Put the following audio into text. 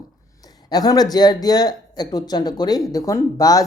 এখন আমরা জের দিয়ে একটু উচ্চারণটা করি। দেখুন, বা।